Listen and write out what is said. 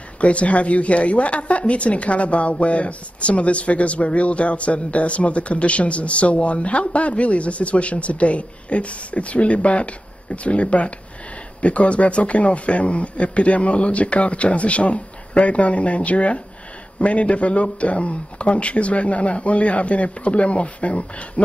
Great to have you here. You were at that meeting in Calabar where some of these figures were reeled out and some of the conditions and so on. How bad really is the situation today? It's really bad. It's really bad because we are talking of epidemiological transition right now in Nigeria. Many developed countries right now are only having a problem of